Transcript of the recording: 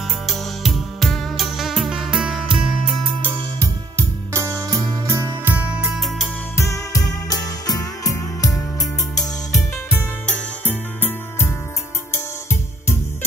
(no speech)